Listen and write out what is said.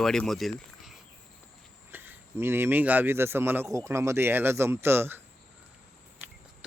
वाडीमधील. मी नेहमी गावी जसं मला कोकणामध्ये यायला जमतं.